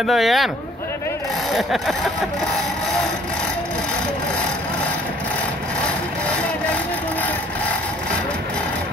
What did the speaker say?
दो यार।